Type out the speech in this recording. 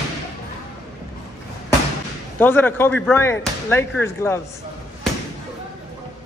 Those are the Kobe Bryant Lakers gloves.